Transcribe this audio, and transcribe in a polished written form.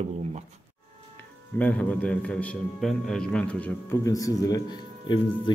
Bulunmak. Merhaba değerli kardeşlerim, ben Ercüment Hoca. Bugün sizlere evinizde